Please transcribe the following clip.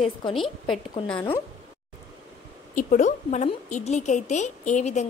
చేసుకొని పెట్టుకున్నాను. ఇప్పుడు మనం ఇడ్లీకైతే ఏ విధంగా